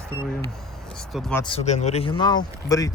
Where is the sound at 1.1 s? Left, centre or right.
Centre.